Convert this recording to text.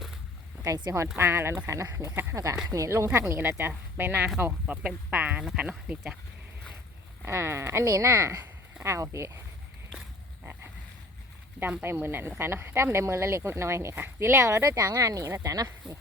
ใกล้สิฮอดป่าแล้วเนาะค่ะเนาะนี่ค่ะเฮาก็นี่ลงทางนี้แล้วจ้ะไปนาเฮาก็เป็นป่าเนาะค่ะเนาะนี่จ้ะ อันนี้หน้าอ้าวสิ ดำไปมือนั้นเนาะค่ะเนาะดำได้มือละเล็กละน้อยนี่ค่ะสิแล้วแล้วเด้อจ้างานนี้นะจ๊ะเนาะนี่